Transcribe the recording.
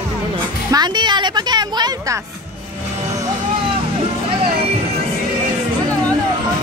Mandy, dale para que den vueltas.